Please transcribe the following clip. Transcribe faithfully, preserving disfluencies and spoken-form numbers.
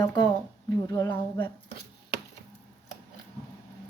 แล้วก็อยู่กับเราแบบ